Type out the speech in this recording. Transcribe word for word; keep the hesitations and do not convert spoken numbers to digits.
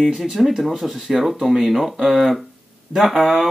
Sinceramente non so se sia rotta o meno, eh, da.